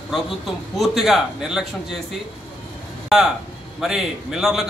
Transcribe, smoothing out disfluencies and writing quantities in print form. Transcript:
ప్రభుత్వం పూర్తిగా నిర్లక్ష్యం చేసి మరి మిల్లర్లకు.